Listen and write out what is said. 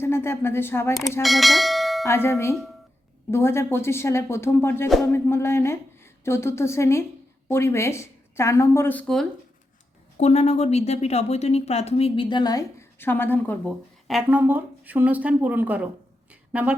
আলোচনাতে আপনাদের সবাইকে স্বাগত। আজ আমি 2025 সালের প্রথম পর্যায়ক্রমিক মূল্যায়নের চতুর্থ শ্রেণীর পরিবেশ 4 নম্বর স্কুল কন্যানগর বিদ্যাপীঠ অবৈতনিক প্রাথমিক বিদ্যালয় সমাধান করব। 1 নম্বর শূন্যস্থান পূরণ করো। নাম্বার।